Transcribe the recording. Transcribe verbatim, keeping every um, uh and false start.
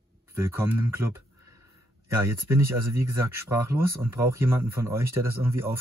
Willkommen im Club. Ja, jetzt bin ich also wie gesagt sprachlos und brauche jemanden von euch, der das irgendwie auf.